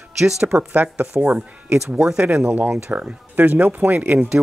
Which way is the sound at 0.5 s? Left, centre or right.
Right.